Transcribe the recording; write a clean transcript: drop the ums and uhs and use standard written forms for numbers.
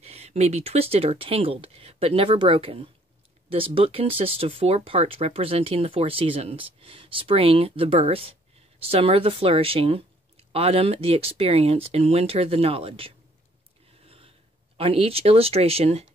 may be twisted or tangled, but never broken. This book consists of four parts representing the four seasons. Spring, the birth; summer, the flourishing; autumn, the experience; and winter, the knowledge. On each illustration,